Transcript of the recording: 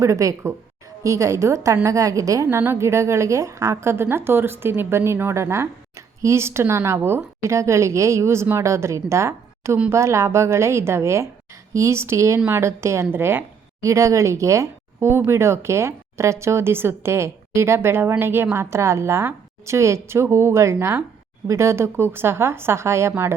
ಬಿಡಬೇಕು. ಈಗ ಇದು ತಣ್ಣಗಾಗಿದೆ. ನಾನು ಗಿಡಗಳಿಗೆ ಹಾಕೋದನ್ನು ತೋರಿಸ್ತೀನಿ, ಬನ್ನಿ ನೋಡೋಣ. ಈಸ್ಟನ್ನ ನಾವು ಗಿಡಗಳಿಗೆ ಯೂಸ್ ಮಾಡೋದ್ರಿಂದ ತುಂಬ ಲಾಭಗಳೇ ಇದ್ದಾವೆ. ಈಸ್ಟ್ ಏನು ಮಾಡುತ್ತೆ ಅಂದರೆ ಗಿಡಗಳಿಗೆ ಹೂ ಬಿಡೋಕೆ ಪ್ರಚೋದಿಸುತ್ತೆ. ಗಿಡ ಬೆಳವಣಿಗೆ ಮಾತ್ರ ಅಲ್ಲ, ಹೆಚ್ಚು ಹೆಚ್ಚು ಹೂಗಳನ್ನ ಬಿಡೋದಕ್ಕೂ ಸಹ ಸಹಾಯ ಮಾಡುತ್ತೆ.